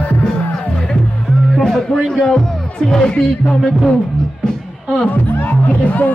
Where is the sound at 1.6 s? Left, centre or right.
Centre.